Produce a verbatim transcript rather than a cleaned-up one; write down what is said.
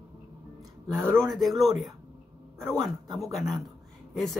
Ladrones de gloria. Pero bueno, estamos ganando. Ese